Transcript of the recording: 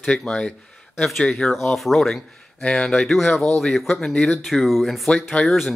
Take my FJ here off-roading, and I do have all the equipment needed to inflate tires and